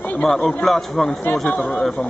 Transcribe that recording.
Maar ook plaatsvervangend voorzitter van